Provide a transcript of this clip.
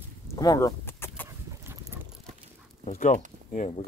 Come on, girl. Let's go. Yeah, we